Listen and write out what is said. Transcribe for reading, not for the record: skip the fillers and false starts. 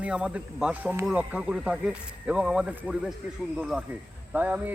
আমাদের ভারসাম্য রক্ষা করে থাকে এবং আমাদের পরিবেশকে সুন্দর রাখে। তাই আমি।